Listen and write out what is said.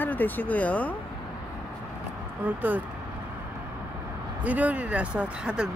하루 되시고요. 오늘 또 일요일이라서 다들.